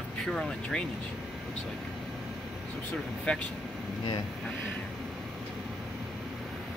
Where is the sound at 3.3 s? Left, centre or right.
Centre.